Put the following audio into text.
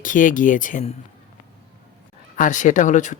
দেখিয়ে গিয়েছেন। আর সেটা হলো।